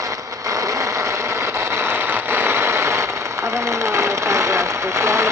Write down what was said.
Avem un mesaj special.